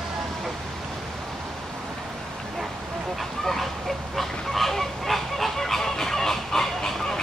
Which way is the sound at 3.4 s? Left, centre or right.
Centre.